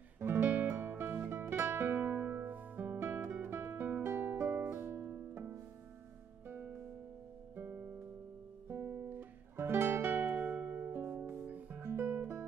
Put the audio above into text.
(no speech)